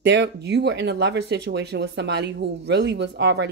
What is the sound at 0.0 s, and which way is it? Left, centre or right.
Speech, right.